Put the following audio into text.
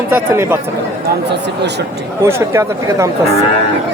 চাচ্ছেন এই বাচ্চাটা? দাম চাচ্ছি 65। 65,000 টাকা দাম চাচ্ছে।